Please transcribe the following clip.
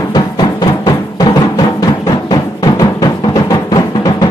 (no speech)